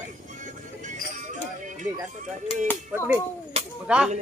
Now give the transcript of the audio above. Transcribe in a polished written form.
Hindi, Basta.